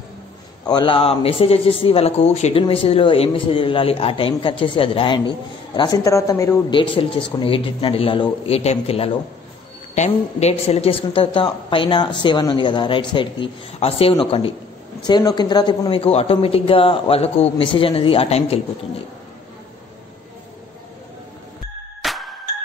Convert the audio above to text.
వాళ్ళ మెసేజ్ వచ్చేసి వాళ్ళకు షెడ్యూల్ మెసేజ్లో ఏం మెసేజ్ వెళ్ళాలి ఆ టైంకి వచ్చేసి అది రాయండి. రాసిన తర్వాత మీరు డేట్ సెలెక్ట్ చేసుకోండి, ఏ డేట్ నాడు వెళ్ళాలో ఏ టైంకి వెళ్ళాలో. Time date select చేసుకున్న తర్వాత పైన సేవ్ అని ఉంది కదా రైట్ సైడ్కి, ఆ సేవ్ నొక్కండి. సేవ్ నొక్కిన తర్వాత ఇప్పుడు మీకు ఆటోమేటిక్గా వాళ్ళకు మెసేజ్ అనేది ఆ టైంకి వెళ్ళిపోతుంది.